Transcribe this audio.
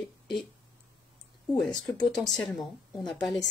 Et où est-ce que potentiellement on n'a pas laissé.